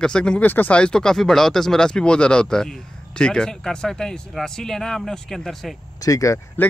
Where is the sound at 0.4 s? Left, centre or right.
Left.